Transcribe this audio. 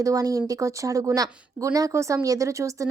అని ఇంటికొచ్చాడు గుణ. గుణ కోసం ఎదురు చూస్తున్న.